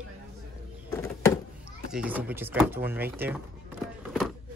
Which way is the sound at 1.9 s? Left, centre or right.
Centre.